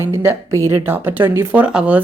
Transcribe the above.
പേര് കേട്ടോ. അപ്പോൾ 24 അവേഴ്സ്.